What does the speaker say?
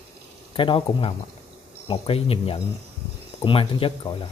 Cái đó cũng là một cái nhìn nhận cũng mang tính chất gọi là.